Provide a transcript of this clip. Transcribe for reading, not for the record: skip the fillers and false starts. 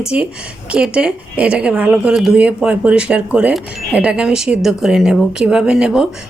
কেটে এটাকে ভালো করে ধুয়ে পরিষ্কার করে এটাকে আমি সিদ্ধ করে নেব। কিভাবে নেব?